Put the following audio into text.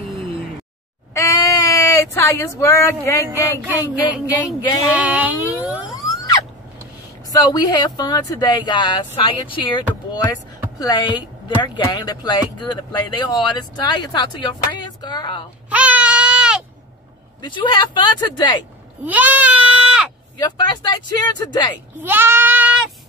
Hey, Taya's World, gang, gang, gang, gang, gang, gang. So we had fun today, guys. Taya cheered. The boys played their game. They played good. They played their hardest. Taya, talk to your friends, girl. Hey! Did you have fun today? Yes! Your first day cheering today? Yes!